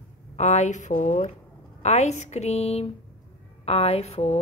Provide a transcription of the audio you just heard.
I for ice cream. I for